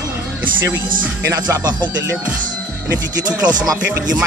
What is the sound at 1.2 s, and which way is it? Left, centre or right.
Speech, right.